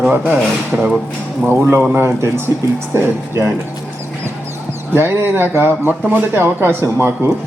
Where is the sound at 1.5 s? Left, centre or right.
Right.